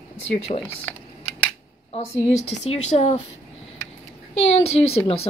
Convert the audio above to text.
It's your choice. Also used to see yourself and to signal someone.